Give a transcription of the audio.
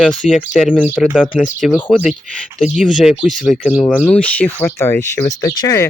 Часу, як термін придатності виходить, тоді вже якусь викинула. Ну, ще хватає, ще вистачає.